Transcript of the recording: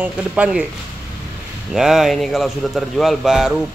ke depan, Ki. Nah, ini kalau sudah terjual baru.